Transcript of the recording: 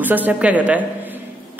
दूसरा स्टेप क्या कहता है?